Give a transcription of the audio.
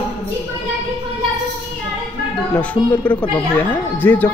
কি কইলা, কি কইলা তুমি আরেকবার? না, সুন্দর করে করবা ভাইয়া, হ্যাঁ, যে।